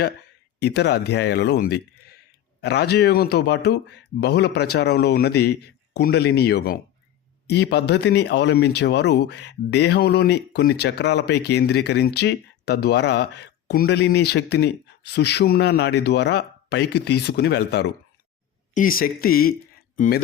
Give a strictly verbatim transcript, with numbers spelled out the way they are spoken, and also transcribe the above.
ఇతర అధ్యాయాలలో ఉంది. రాజయోగంతో పాటు బహుళ ప్రచారంలో ఉన్నది కుండలిని యోగం. ఈ పద్ధతిని అవలంబించేవారు దేహంలోని కొన్ని చక్రాలపై కేంద్రీకరించి తద్వారా కుండలిని శక్తిని సుషుమ్నా నాడి ద్వారా పైకి తీసుకుని వెళ్తారు. ఈ శక్తి మెదడు.